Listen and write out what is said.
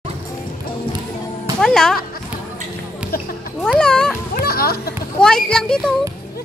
Wala. Wala. Wala ah. Quiet lang dito.